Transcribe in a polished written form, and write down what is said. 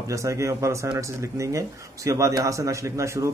जैसा कि ऊपर 786 लिख देंगे। उसके बाद यहाँ से नेक्स्ट लिखना शुरू।